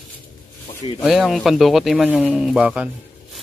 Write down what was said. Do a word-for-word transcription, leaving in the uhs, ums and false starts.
Pakita. Ay, ang pandukot iman yung bakal.